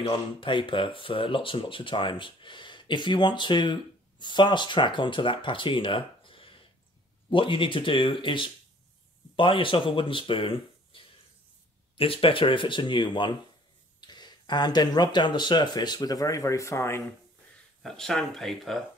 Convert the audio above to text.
On paper for lots and lots of times. If you want to fast track onto that patina, what you need to do is buy yourself a wooden spoon. It's better if it's a new one. And then rub down the surface with a very, very fine sandpaper.